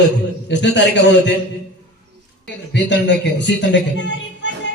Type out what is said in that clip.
ಎಷ್ಟನೇ ತಾರೀಕು ಆಗೋದೈತಿ? ಬಿ ತಂಡಕ್ಕೆ, ಸಿ ತಂಡಕ್ಕೆ.